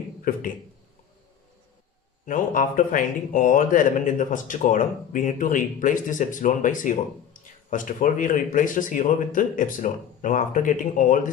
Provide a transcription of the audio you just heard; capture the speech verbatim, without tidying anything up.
fifteen. Now after finding all the element in the first column, we need to replace this epsilon by zero. First of all, we replace the zero with the epsilon. Now after getting all the